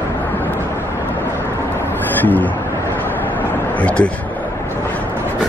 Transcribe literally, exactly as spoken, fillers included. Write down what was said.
See if this.